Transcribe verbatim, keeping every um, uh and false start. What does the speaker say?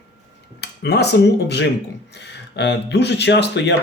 На саму обжимку. Е, Дуже часто я